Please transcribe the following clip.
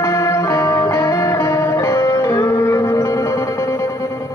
(no speech)